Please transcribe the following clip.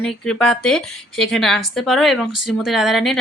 কৃপাতে সেখানে আসতে পারো এবং শ্রীমতী রাধারানীর।